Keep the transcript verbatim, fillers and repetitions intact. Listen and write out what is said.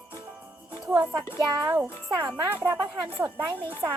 ถั่วฝักยาวสามารถรับประทานสดได้ไหมจ๊ะ